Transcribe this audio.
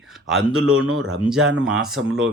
అందులోనూ రంజాన్ మాసంలో.